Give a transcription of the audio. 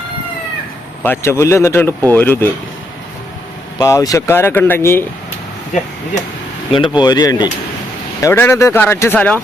പച്ചപ്പുല്ല് എന്നിട്ടുണ്ട് പോരുത്. അപ്പം ആവശ്യക്കാരൊക്കെ ഉണ്ടെങ്കിൽ ഇങ്ങോട്ട് പോരുവേണ്ടി. എവിടെയാണിത് കറക്റ്റ് സ്ഥലം?